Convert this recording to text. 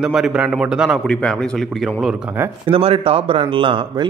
இந்த மாதிரி பிராண்டு மட்டும் தான் நான் குடிப்பேன் அப்படின்னு சொல்லி குடிக்கிறவங்களும் இருக்காங்க. இந்த மாதிரி டாப் பிராண்ட்லாம் வெல்.